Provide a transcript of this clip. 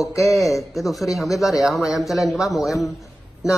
Ok, tiếp tục series hàng VIP giá rẻ, hôm nay em sẽ lên các bác một em.